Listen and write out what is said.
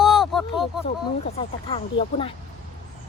โพดโพโพด โสบมือก็ใส่แต่ข้างเดียวพุ้นนะ